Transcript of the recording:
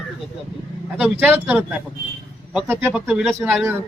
याचा विचारच करत नाही. फक्त फक्त ते फक्त इलेक्शन आल्यानंतर.